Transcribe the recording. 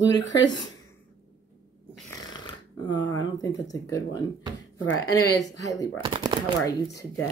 Ludicrous. Oh, I don't think that's a good one. Okay, anyways, hi Libra. How are you today?